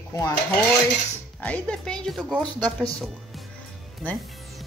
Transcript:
Com arroz, aí depende do gosto da pessoa, né?